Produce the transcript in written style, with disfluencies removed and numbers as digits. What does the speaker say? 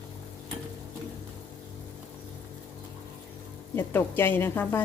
อย่าตกใจนะคะบ้าน